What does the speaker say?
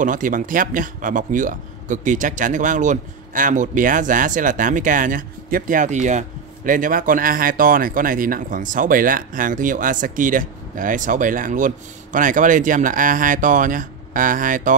Của nó thì bằng thép nhá và bọc nhựa, cực kỳ chắc chắn cho các bác luôn. A1 bé giá sẽ là 80k nhá. Tiếp theo thì lên cho bác con A2 to này, con này thì nặng khoảng 6-7 lạng, hàng thương hiệu Asaki đây. Đấy, 6-7 lạng luôn. Con này các bác lên cho em là A2 to nhá. A2 to.